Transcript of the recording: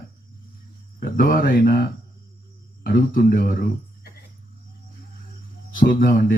పెద్దవారైనా అడుగుతుండేవారు, చూద్దామండి.